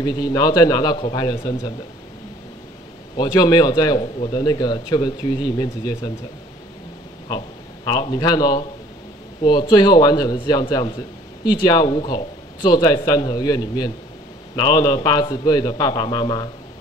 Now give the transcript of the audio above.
然后再拿到 Copilot 生成的，我就没有在我的那个 ChatGPT 里面直接生成。好，好，你看哦，我最后完成的是像这样子，一家五口坐在三合院里面，然后呢，80岁的爸爸妈妈。